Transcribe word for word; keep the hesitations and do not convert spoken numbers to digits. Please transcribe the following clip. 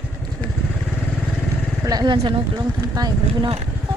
และเฮือนสนุกลงทางใต้พี่น้อง.